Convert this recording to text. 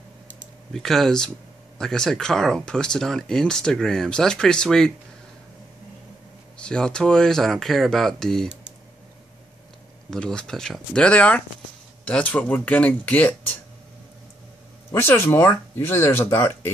Because, like I said, Carl posted on Instagram. So that's pretty sweet. See all toys. I don't care about the Littlest Petshop. There they are. That's what we're going to get. Wish there's more. Usually there's about